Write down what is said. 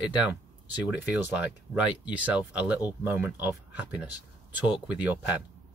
It down. See what it feels like. Write yourself a little moment of happiness. Talk with your pen.